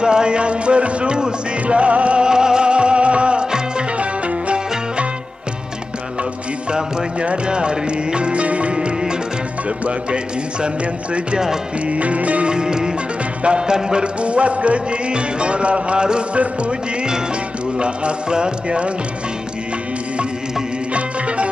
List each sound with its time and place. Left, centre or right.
0.0 s music: right
2.2 s music: centre
6.7 s music: right
8.7 s music: centre
11.9 s music: right
12.5 s music: centre
14.0 s music: right
17.7 s music: right
20.9 s music: right